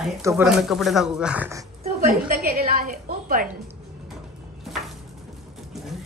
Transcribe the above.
तोपर्यंत कपडे दाखवू का? तोपर्यंत केलेला आहे ओपन.